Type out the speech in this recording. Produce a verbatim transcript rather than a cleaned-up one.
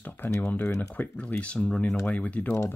Stop anyone doing a quick release and running away with your doorbell.